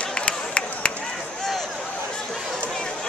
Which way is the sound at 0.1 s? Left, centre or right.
Left.